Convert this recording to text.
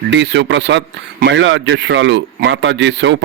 D Sivaprasad, మహిళా అధ్యక్షురాలు మాతాజీ.